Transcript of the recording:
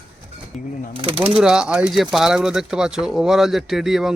তো বন্ধুরা, এই যে পায়রাগুলো দেখতে পাচ্ছ, ওভারঅল যে টেডি এবং